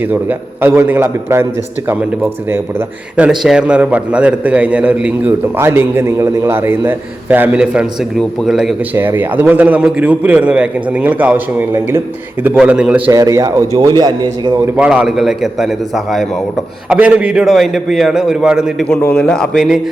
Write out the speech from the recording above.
ചെയ്ത് കൊടുക്കുക. അതുപോലെ നിങ്ങളുടെ അഭിപ്രായം ജസ്റ്റ് കമൻറ്റ് ബോക്സിൽ രേഖപ്പെടുത്തുക. ഇതാണ് ഷെയർ എന്നൊരു ബട്ടൺ. അതെടുത്ത് കഴിഞ്ഞാൽ ഒരു ലിങ്ക് കിട്ടും. ആ ലിങ്ക് നിങ്ങൾ അറിയുന്ന ഫാമിലി, ഫ്രണ്ട്സ് ഗ്രൂപ്പുകളിലേക്കൊക്കെ ഷെയർ ചെയ്യുക. അതുപോലെ തന്നെ നമ്മൾ ഗ്രൂപ്പിൽ വരുന്ന വേക്കൻസി നിങ്ങൾക്ക് ആവശ്യമില്ലെങ്കിലും ഇതുപോലെ നിങ്ങൾ ഷെയർ ചെയ്യുക. ജോലി അന്വേഷിക്കുന്ന ഒരുപാട് ആളുകളിലേക്ക് എത്താൻ ഇത് സഹായമാവും കേട്ടോ. അപ്പോൾ ഞാൻ വീഡിയോയുടെ വൈൻഡപ്പ് ചെയ്യാണ്, ഒരുപാട് നീട്ടിക്കൊണ്ടുപോകുന്നില്ല. അപ്പോൾ ഇനി